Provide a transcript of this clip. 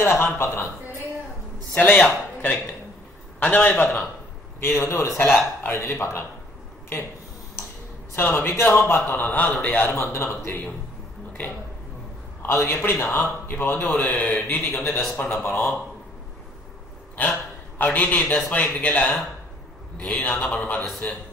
விக்கிரகான்னு பார்க்குறாங்க, சிலையா, கரெக்ட், அந்த மாதிரி பார்க்குறாங்க. இது வந்து ஒரு சிலை அப்படின்னு சொல்லி பார்க்குறாங்க. ஓகே, ஸோ நம்ம விக்கிரகம் பார்த்தோம்னா தான் அதனுடைய அருமை வந்து நமக்கு தெரியும். ஓகே, அது எப்படின்னா இப்போ வந்து ஒரு டிடிக்கு வந்து ட்ரெஸ் பண்ண போகிறோம். அவர் டிடி ட்ரெஸ் பண்ணிட்டு இருக்கையில டெய்லி நான் தான் பண்ணுமா ட்ரெஸ்ஸு?